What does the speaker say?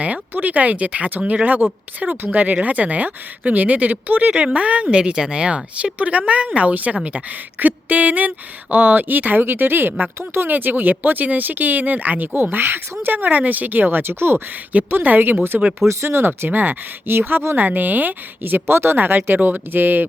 뿌리가 이제 다 정리를 하고 새로 분갈이를 하잖아요. 그럼 얘네들이 뿌리를 막 내리잖아요. 실뿌리가 막 나오기 시작합니다. 그때는 이 다육이들이 막 통통해지고 예뻐지는 시기는 아니고 막 성장을 하는 시기여가지고 예쁜 다육이 모습을 볼 수는 없지만 이 화분 안에 이제 뻗어나갈 대로 이제